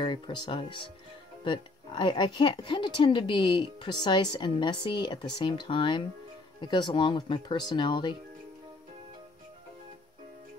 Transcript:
Very precise. But I can't kind of tend to be precise and messy at the same time. It goes along with my personality.